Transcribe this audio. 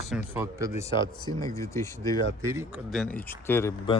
750 цінник, 2009 рік, 1,4.